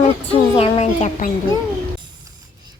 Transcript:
చేయమని చెప్పండి.